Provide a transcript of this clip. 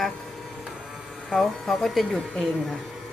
เขาก็จะหยุดเองค่ะ